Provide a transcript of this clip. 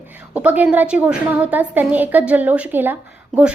उपकेंद्राची घोषणा होताच त्यांनी एकच जल्लोष केला. घोषणा.